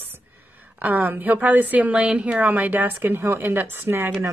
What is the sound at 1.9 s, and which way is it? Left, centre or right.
Speech, centre.